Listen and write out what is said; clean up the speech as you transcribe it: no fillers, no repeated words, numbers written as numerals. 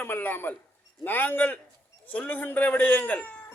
அல்லாமல் நாங்கள் சொல்லுகின்ற விடயங்கள்.